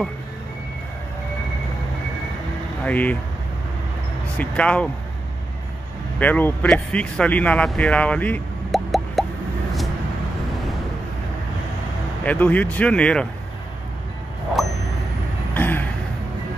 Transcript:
Aí, esse carro, pelo prefixo ali na lateral ali, é do Rio de Janeiro.